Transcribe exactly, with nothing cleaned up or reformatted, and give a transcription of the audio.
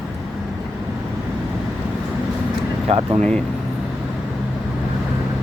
ชาร์จตรงนี้